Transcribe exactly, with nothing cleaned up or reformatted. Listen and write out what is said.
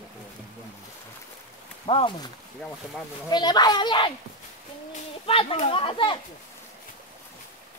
Vamos. Sigamos tomando nosotros. ¡Que le vaya bien! Que ni falta que vas a hacer.